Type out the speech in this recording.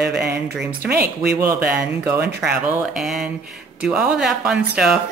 And dreams to make. We will then go and travel and do all of that fun stuff.